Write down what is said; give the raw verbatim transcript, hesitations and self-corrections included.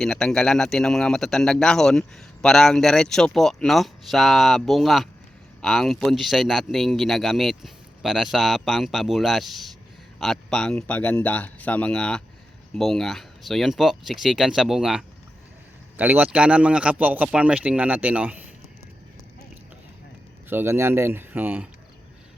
Tinatanggalan natin ng mga matatandang dahon para ang diretso po, no, sa bunga ang fungicide nating ginagamit para sa pangpabulas at pangpaganda sa mga bunga. So yun po, siksikan sa bunga. Kaliwat kanan mga kapwa ko ka-farmers, tingnan natin, oh. So ganyan din, oh.